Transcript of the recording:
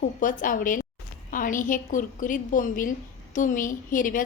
खूपच आवडेल. आणि हे कुरकुरीत बोंबील तुम्ही हिरव्या.